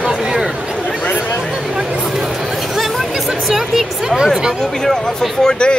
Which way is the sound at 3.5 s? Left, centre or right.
Centre.